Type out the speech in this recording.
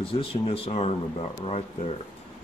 Position this arm about right there.